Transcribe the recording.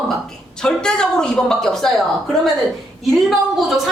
번밖에. 절대적으로 2번밖에 없어요. 그러면은 1번 구조,